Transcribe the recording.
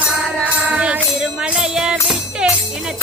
நீ திருமலைய விட்டு என்ன.